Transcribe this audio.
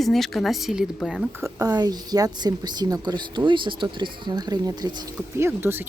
Знижка на Сілітбенк. Я цим постійно користуюся, 131 гривня 30 копійок, досить.